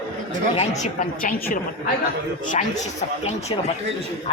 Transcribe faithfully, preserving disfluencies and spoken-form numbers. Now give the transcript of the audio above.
त्र्याऐंशी, पंच्याऐंशी रुपये, शहाऐंशी, सत्याऐंशी रुपये.